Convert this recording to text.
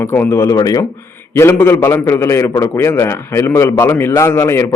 வந்து வலுவடையும். எலும்புகள் பலம் பெறுவதில் ஏற்படக்கூடிய அந்த எலும்புகள் பலம் இல்லாததால் ஏற்பட.